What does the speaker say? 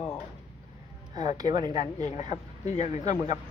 เกณฑ์วัดแรงดันเองนะครับนี่อย่างอื่นก็เหมือนกับ